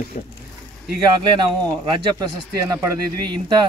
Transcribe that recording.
ಈಗಾಗಲೇ ನಾವು ರಾಜ್ಯ ಪ್ರಶಸ್ತಿಯನ್ನು ಪಡೆದಿದ್ವಿ. ಇಂಥ.